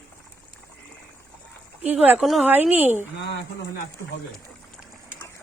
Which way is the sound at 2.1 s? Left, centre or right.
Centre.